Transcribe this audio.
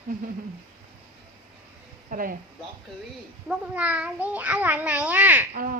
อะไรอะ บรอกโคลี บรอกโคลีอร่อยไหมอ่ะ อร่